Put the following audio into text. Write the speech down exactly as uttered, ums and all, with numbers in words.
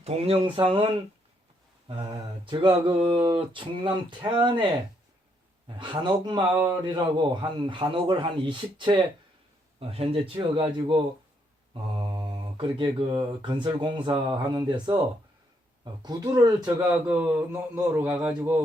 동영상은 어, 제가 그 충남 태안의 한옥마을이라고 한 한옥을 한 이십 채 어, 현재 지어가지고 어, 그렇게 그 건설공사 하는 데서 어, 구두를 제가 그 놓- 놓으러 가가지고.